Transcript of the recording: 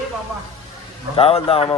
काय बोलता मामा?